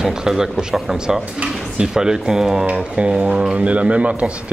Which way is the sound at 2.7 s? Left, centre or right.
Right.